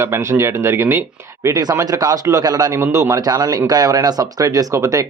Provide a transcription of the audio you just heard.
Mention చేయడం జరిగింది. వీటికి సంబంధించిన కాస్ట్లోకి వెళ్ళడానికి ముందు మన ఛానల్ని ఇంకా ఎవరైనా సబ్స్క్రైబ్ చేసుకోకపోతే.